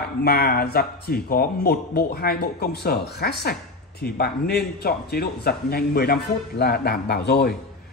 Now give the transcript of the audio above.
Mà giặt chỉ có một bộ hai bộ công sở khá sạch thì bạn nên chọn chế độ giặt nhanh 15 phút là đảm bảo rồi.